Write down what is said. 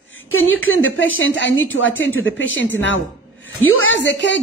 Can you clean the patient? I need to attend to the patient now. You as a care.